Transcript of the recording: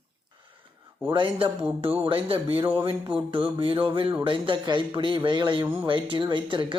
உடைந்த பூட்டு, உடைந்த பீரோவின் பூட்டு, பீரோவில் உடைந்த கைப்பிடி இவைகளையும் வயிற்றில் வைத்திருக்க.